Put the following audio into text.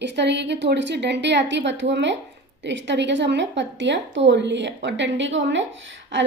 इस तरीके की थोड़ी सी डंडी आती है बथुआ में, तो इस तरीके से हमने पत्तियां तोड़ ली है और डंडी को हमने।